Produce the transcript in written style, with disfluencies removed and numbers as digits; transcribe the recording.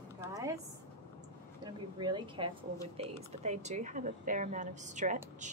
Guys, I'm gonna be really careful with these, but they do have a fair amount of stretch.